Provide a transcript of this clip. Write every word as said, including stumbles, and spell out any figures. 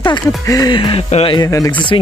Takot. Oh, ayan, nagsiswing.